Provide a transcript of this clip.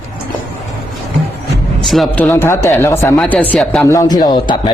สำหรับตัวรองเท้าแตะเราก็สามารถจะเสียบตามร่องที่เราตัดไว้